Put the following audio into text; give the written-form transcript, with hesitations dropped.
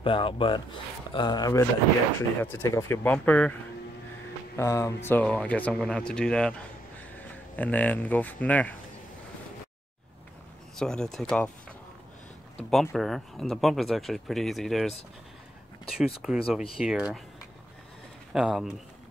About, but I read that you actually have to take off your bumper, so I guess I'm gonna have to do that and then go from there. So I had to take off the bumper, and the bumper is actually pretty easy. There's two screws over here.